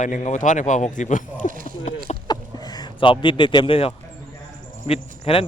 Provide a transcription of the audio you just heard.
100 เอาไปทอนให้พ่อ 60 สอบวิทย์ได้เต็มเลยเหรอ วิทย์คะแนน